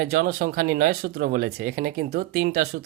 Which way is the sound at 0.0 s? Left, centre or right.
Right.